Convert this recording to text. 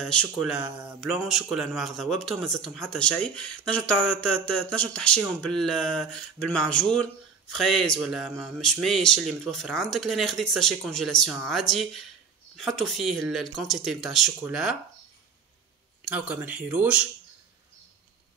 Chocolat blanc، chocolat noir، ذوبتهم ما زدتهم حتى شيء. تنجم تحشيهم بالمعجون fraise ولا مشماش اللي متوفر عندك. لهنا خديت sachet congélation عادي، نحطو فيه ال quantité نتاع الشوكولا هاكا ما نحيروش.